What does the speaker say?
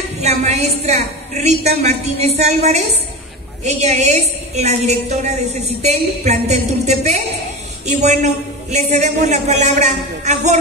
La maestra Rita Martínez Álvarez, ella es la directora de CECyTEM, Plantel Tultepec, y bueno, le cedemos la palabra a Jorge.